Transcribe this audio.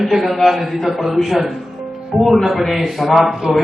पंचगंगा नदीचं प्रदूषण पूर्णपणे समाप्त होईल.